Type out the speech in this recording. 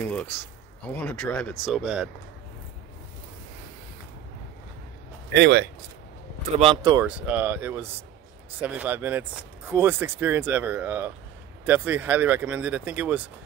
Looks. I want to drive it so bad. Anyway, Trabant Tours. It was 75 minutes. Coolest experience ever. Definitely highly recommended. I think it was